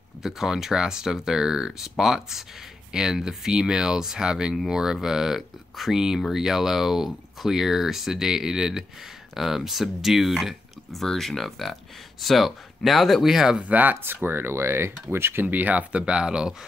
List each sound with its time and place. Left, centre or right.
0.2 s speech: centre
13.6 s speech: right
15.4 s speech: right
16.0 s speech: centre